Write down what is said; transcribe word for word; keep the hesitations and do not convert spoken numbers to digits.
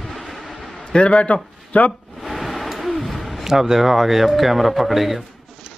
फिर बैठो, चुप। अब देखो आ गई, अब कैमरा पकड़ेगी। अब।